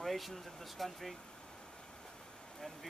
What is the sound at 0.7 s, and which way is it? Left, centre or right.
Speech, centre.